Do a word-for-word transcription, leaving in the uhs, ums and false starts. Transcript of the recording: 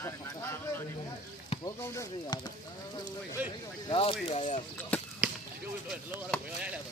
ဘောကောင်းတဲ့ဆရာတော့ရဆရာရ။